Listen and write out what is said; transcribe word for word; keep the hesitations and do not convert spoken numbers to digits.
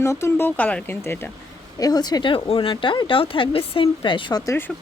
নতুন বউ কালার কিন্তু এটা। এ হচ্ছে এটার ওড়নাটা, এটাও থাকবে সেম প্রাইস সতেরোশো।